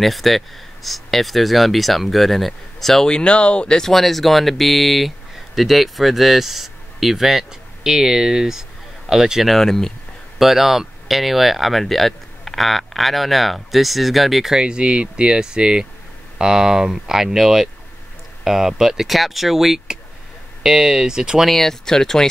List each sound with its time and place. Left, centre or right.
0.0 s speech: centre
3.1 s speech: centre
3.9 s speech: centre
10.4 s speech: centre
21.5 s speech: centre